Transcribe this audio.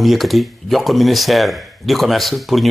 Yëkkati jox ko ministère du commerce pour ñu.